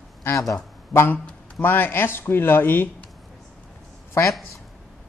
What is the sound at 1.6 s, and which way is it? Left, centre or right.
Speech, left.